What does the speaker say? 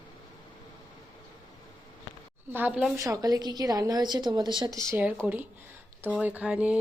ভাবলাম সকালে কি কি রান্না হয়েছে তোমাদের সাথে শেয়ার করি। তো এখানে